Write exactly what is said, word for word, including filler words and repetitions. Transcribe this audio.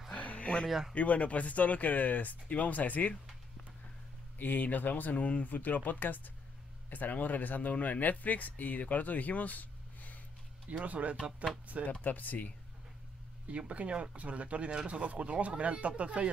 Bueno, ya. Y bueno, pues es todo lo que les íbamos a decir. Y nos vemos en un futuro podcast. Estaremos regresando a uno de Netflix. ¿Y de cuál otro dijimos? Y uno sobre Tap Tap C. Tap Tap C. Y un pequeño sobre el actor dinero, esos dos juntos. Vamos a combinar el Tap Tap C y